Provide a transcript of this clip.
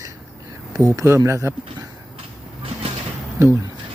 ปูเพิ่มแล้วครับ นู่น